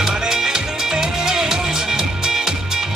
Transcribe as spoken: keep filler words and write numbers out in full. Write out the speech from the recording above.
Many, many things.